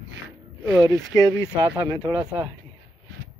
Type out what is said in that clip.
और इसके भी साथ हमें थोड़ा सा।